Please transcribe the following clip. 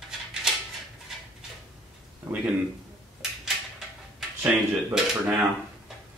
And we can change it, but for now,